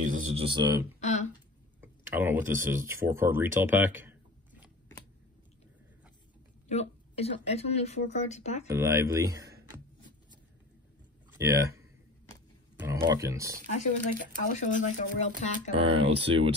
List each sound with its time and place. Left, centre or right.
0.4 s speech: right
0.9 s a sound: left
1.8 s speech: centre
6.7 s speech: left
8.6 s speech: centre
11.3 s speech: centre
12.7 s a sound: centre
13.1 s speech: centre
13.7 s speech: left
15.7 s speech: right